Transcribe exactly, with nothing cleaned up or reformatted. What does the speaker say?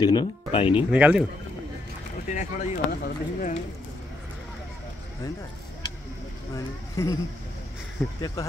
देख्न पाइने। निकालिदिउँ। टेन एक्सबाट यो भन्दा खतरा देखिन्छ होइन त। अनि।